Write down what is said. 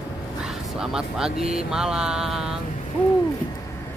Selamat pagi Malang.